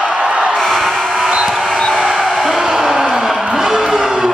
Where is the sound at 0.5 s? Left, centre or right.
Centre.